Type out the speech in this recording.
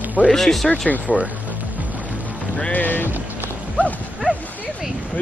What is she searching for? Grace. Oh, you scared me.